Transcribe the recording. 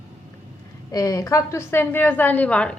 Kaktüslerin bir özelliği var.